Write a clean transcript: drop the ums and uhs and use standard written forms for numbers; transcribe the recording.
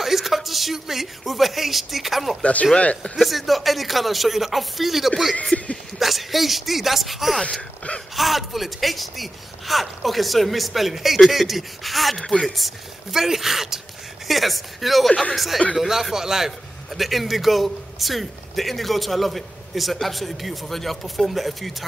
He's come to shoot me with a HD camera. That's right. This is not any kind of shot, you know. I'm feeling the bullet. That's HD. That's hard. Hard bullet. HD. Hard. Okay, sorry, misspelling. HAD. Hard bullets. Very hard. Yes. You know what? I'm excited, you know. Laugh Out Live. The Indigo 2. The Indigo 2, I love it. It's an absolutely beautiful venue. I've performed it a few times.